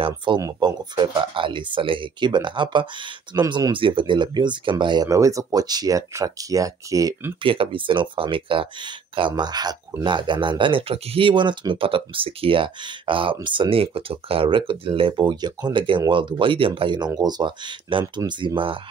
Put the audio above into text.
Mfalme wa Bongo Flava Ali Salehe Kiba, na hapa tunamzungumzia Vanillah Music ambaye ameweza kuachia track yake mpya kabisa inayofahamika kama Hakunaga, na ndani ya track hii bwana, tumepata kumsikia msanii kutoka record label ya Konde Gang Worldwide ambayo inaongozwa na mtu mzima.